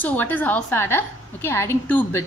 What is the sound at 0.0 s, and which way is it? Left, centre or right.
A woman's voice, centre.